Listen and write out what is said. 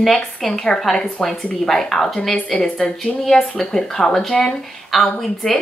Next skincare product is going to be by Algenist. It is the Genius Liquid Collagen. We did